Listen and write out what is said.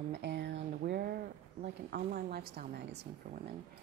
And we're like an online lifestyle magazine for women.